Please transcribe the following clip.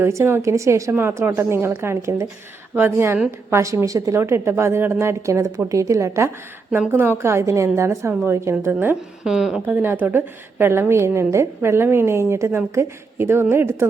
ഉപയോഗിച്ച് നോക്കിയതിന് ശേഷം മാത്രം കേട്ടോ നിങ്ങൾ കാണിക്കുന്നത്. അപ്പോൾ അത് ഞാൻ വാഷിംഗ് മെഷീനത്തിലോട്ട് ഇട്ടപ്പോൾ അത് കിടന്ന് അടിക്കണത് പൊട്ടിയിട്ടില്ല കേട്ടോ. നമുക്ക് നോക്കാം ഇതിനെന്താണ് സംഭവിക്കുന്നതെന്ന്. അപ്പോൾ അതിനകത്തോട്ട് വെള്ളം വീഴുന്നുണ്ട്. വെള്ളം വീണ് കഴിഞ്ഞിട്ട് നമുക്ക് ഇതൊന്ന് എടുത്ത്.